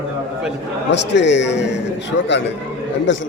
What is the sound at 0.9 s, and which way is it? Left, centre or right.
A man's voice, left.